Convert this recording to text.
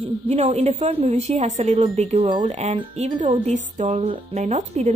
You know, in the third movie she has a little bigger role, and even though this doll may not be the